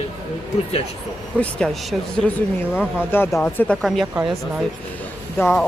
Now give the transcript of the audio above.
Хрустящий сок. Хрустяща, зрозуміло. Ага, да, це така м'яка, я знаю. Да.